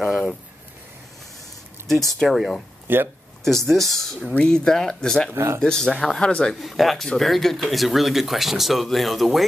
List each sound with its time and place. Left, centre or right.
1.9 s speech: centre
2.9 s a man's voice: right
3.4 s speech: centre
5.3 s speech: right
5.6 s speech: centre
6.6 s speech: centre